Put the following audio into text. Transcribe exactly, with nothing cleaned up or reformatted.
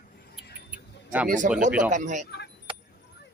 งามของคนนะพี่น้อง ประกันให้